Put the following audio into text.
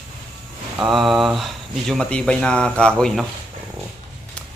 Medyo matibay na kahoy, no? So,